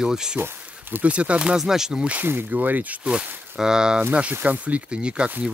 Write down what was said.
Делать все. Ну, то есть это однозначно мужчине говорить, что наши конфликты никак не